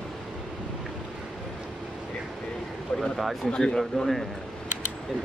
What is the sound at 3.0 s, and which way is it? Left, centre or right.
Speech, centre.